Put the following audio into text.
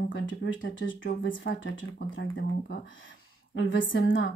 Muncă. În ce privește acest job, veți face acel contract de muncă, îl veți semna.